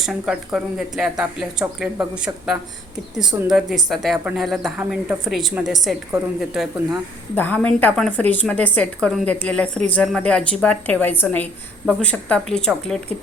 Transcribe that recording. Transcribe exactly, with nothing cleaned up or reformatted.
Cut करून घेतले. आता आपले चॉकलेट बघू शकता किती सुंदर दिसतात आहे. आपण ह्याला दहा मिनटं फ्रीजमध्ये सेट करून घेतो आहे. पुन्हा दहा मिनटं आपण फ्रीजमध्ये सेट करून घेतलेलं आहे. फ्रीझरमध्ये अजिबात ठेवायचं नाही. बघू शकता आपली चॉकलेट किती.